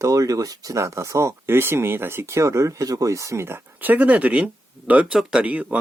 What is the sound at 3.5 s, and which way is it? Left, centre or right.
Speech, right.